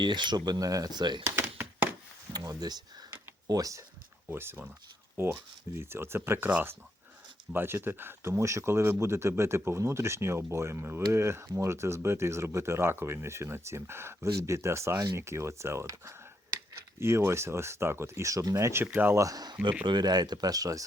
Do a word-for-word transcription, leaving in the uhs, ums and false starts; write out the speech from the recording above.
І щоб не цей. О, десь. Ось, ось вона. О, дивіться, оце прекрасно. Бачите? Тому що коли ви будете бити по внутрішній обоймі, ви можете збити і зробити раковини ще над цим. Ви зб'єте сальники, оце от. І ось ось так от. І щоб не чіпляла, ви провіряєте перше.